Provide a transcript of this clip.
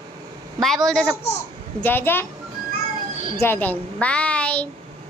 Bye बोल दो सब। जय जय जय जय, बाय।